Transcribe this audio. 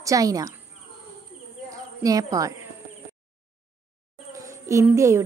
China, Nepal. ഇന്ത്യയുടെ.